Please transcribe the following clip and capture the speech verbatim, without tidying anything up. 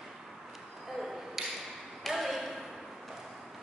Ellie. Ellie.